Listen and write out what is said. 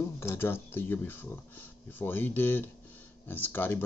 Got drafted the year before he did, and Scottie.